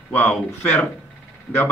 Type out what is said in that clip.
Waaw, fer. Nga.